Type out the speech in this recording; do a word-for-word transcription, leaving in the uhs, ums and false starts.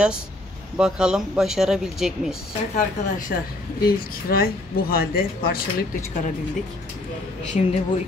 Bakalım başarabilecek miyiz? Evet arkadaşlar, ilk ray bu halde parçalayıp da çıkarabildik. Şimdi bu.